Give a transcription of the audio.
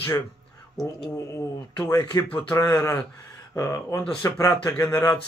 U tu ekipu trenera, onda se prate generacije.